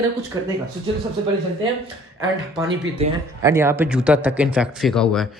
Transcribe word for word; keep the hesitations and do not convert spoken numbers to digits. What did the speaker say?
कुछ करने का। सो चलो सबसे पहले चलते हैं एंड पानी पीते हैं। एंड यहाँ पे जूता तक इनफैक्ट फेंका हुआ है।